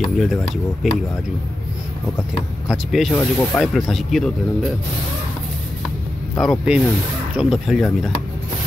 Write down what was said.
연결돼 가지고 빼기가 아주 똑같아요. 같이 빼셔가지고 파이프를 다시 끼워도 되는데 따로 빼면 좀 더 편리합니다.